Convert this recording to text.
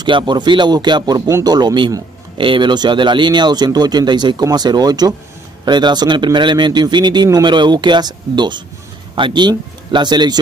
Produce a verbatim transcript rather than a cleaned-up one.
Búsqueda por fila, búsqueda por punto, lo mismo. Eh, velocidad de la línea doscientos ochenta y seis coma cero ocho, retraso en el primer elemento infinity, número de búsquedas dos. Aquí la selección.